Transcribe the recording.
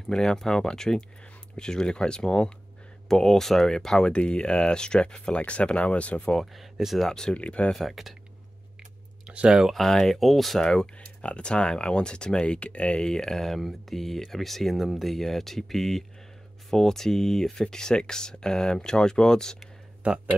Milliamp hour battery, which is really quite small, but also it powered the strip for like 7 hours, so I thought this is absolutely perfect. So I also, at the time, I wanted to make a have you seen them, the TP4056 charge boards that